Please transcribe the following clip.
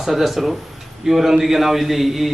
ಸದಸ್ಯರು. ಇವರೊಂದಿಗೆ ನಾವು ಇಲ್ಲಿ ಈ.